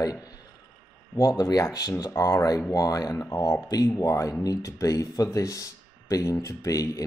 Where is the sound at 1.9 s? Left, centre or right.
Left.